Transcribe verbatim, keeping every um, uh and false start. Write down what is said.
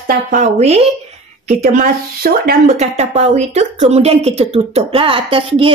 Tupperware. Kita masuk dalam bekas Tupperware tu, kemudian kita tutuplah atas dia.